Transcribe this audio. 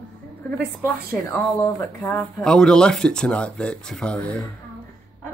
It's going to be splashing all over the carpet. I would have left it tonight, Vix, if I were you.